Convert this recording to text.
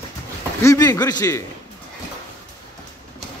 위빙, 그렇지.